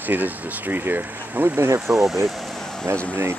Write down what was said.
See, this is the street here. And we've been here for a little bit. There hasn't been any